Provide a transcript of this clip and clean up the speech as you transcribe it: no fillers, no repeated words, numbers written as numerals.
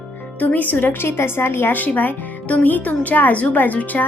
तुम्ही सुरक्षित असाल याशिवाय तुम्ही तुमच्या आजूबाजूच्या.